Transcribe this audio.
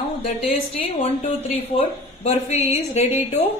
Now the tasty 1 2 3 4 burfi is ready to